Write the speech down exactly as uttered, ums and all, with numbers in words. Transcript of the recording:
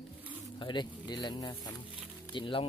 Thôi đi, đi lên thăm Chỉnh Long.